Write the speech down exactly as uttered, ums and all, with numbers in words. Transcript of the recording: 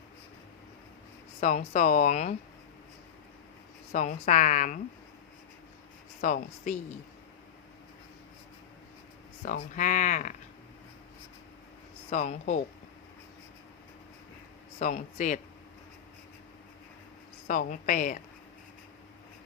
สองสอง สองสาม สองสี่ สองห้า สองหก สองเจ็ด สองแปด